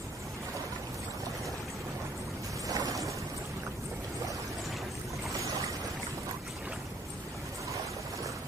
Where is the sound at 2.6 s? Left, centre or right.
Right.